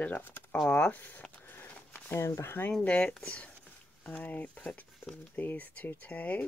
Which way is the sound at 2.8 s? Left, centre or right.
Left.